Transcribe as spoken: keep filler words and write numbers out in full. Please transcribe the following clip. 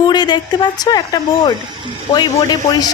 দূরে দেখতে পাচ্ছ একটা বোর্ড, ওই বোর্ডে পরিষ্কার।